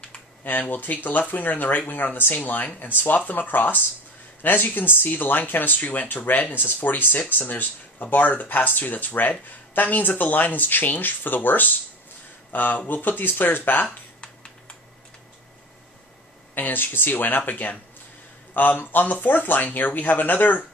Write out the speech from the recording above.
And we'll take the left winger and the right winger on the same line and swap them across. And as you can see, the line chemistry went to red, and it says 46, and there's a bar that passed through that's red. That means that the line has changed for the worse. We'll put these players back, and as you can see, it went up again. On the fourth line here, we have another